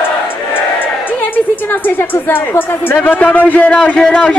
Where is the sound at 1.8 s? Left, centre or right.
Left.